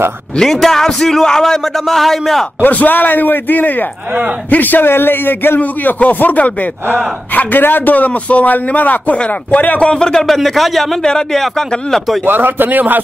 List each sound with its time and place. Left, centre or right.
0.4 s a man's voice: centre
2.6 s a man's voice: left
9.8 s a man's voice: centre
10.2 s speech: centre
11.1 s a man's voice: centre
12.3 s speech: right